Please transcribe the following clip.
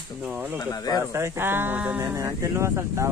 No, lo que pasa es que como ese nene antes lo asaltaba.